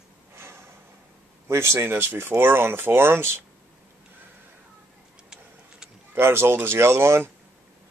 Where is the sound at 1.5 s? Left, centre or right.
Right.